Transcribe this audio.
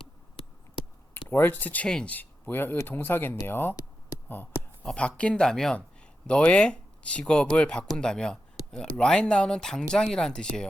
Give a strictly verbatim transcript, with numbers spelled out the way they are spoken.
Were to change. 뭐야? 이거 동사겠네요. 어, 어, 바뀐다면, 너의 직업을 바꾼다면, right now는 당장이라는 뜻이에요.